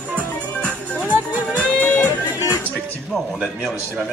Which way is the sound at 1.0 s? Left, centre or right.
Right.